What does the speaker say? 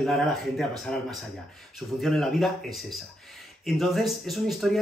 Ayudar a la gente a pasar al más allá. Su función en la vida es esa. Entonces, es una historia.